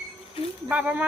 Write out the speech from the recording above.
বাবা মা।